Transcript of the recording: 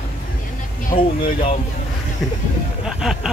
Thu người dòm.